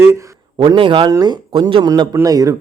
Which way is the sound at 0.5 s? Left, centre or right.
Right.